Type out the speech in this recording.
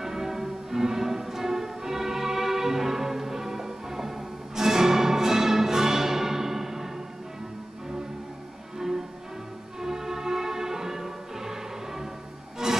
(no speech)